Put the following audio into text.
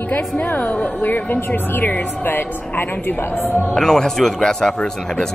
You guys know we're adventurous eaters, but I don't do bugs. I don't know what it has to do with grasshoppers and hibiscus.